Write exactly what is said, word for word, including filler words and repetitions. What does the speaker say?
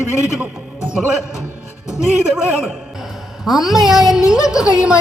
വീണിരിക്കുന്നു. മകളെ, നീ ഇതെവിടെയാണ്? അമ്മയായ നിങ്ങൾക്ക് കഴിയുമായിരുന്നു.